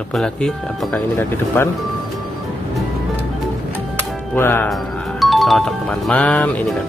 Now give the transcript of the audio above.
Coba lagi, apakah ini kaki depan? Wah, cocok teman-teman, ini kaki.